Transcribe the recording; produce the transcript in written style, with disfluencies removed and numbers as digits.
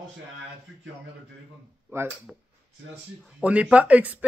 C'est un truc qui emmerde le téléphone. Ouais, bon. C'est un site. On n'est pas expert.